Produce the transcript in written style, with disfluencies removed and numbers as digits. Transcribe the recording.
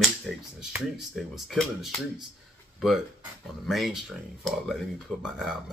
Mixtapes in the streets, they was killing the streets. But on the mainstream, like, let me put my album.